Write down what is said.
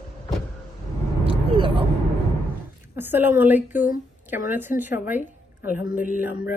আসসালামু আলাইকুম, কেমন আছেন সবাই? আলহামদুলিল্লাহ আমরা